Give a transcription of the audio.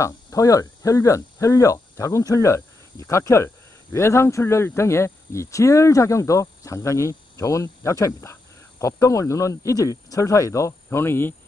토혈, 혈변, 혈뇨, 자궁출혈, 각혈, 외상출혈 등의 이 지혈작용도 상당히 좋은 약초입니다. 곱동을 누는 이질 설사에도 효능이